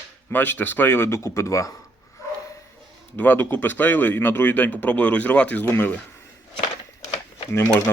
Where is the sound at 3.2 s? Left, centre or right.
Left.